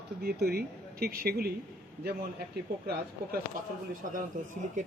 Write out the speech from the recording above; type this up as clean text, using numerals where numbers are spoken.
দিয়ে তৈরি, ঠিক সেগুলি যেমন একটি পোখরাজ পাথরগুলি সাধারণত সিলিকেট।